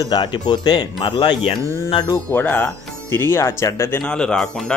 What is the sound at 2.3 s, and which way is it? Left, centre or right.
Speech, left.